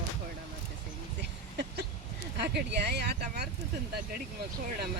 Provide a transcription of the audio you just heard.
ખોરડામાં સડી છે. આ ઘડી અહીં આટા મારતું હતું ને ત્યાં ઘડીકમાં ખોરડામાં.